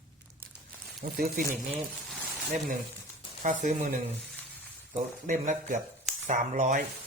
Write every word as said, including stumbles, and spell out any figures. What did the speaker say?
หนังสือฟีนิกซ์นี้เล่มหนึ่งถ้าซื้อมือหนึ่ง ตกเล่มละเกือบสามร้อย